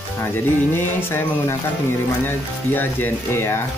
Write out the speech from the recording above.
Nah, jadi ini saya menggunakan pengirimannya via JNE ya.